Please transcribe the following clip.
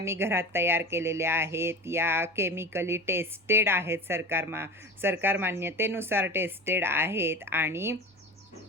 मी घरात तयार केलेल्या आहेत. या केमिकली टेस्टेड आहेत, सरकार मान्यतेनुसार टेस्टेड आहेत आणि.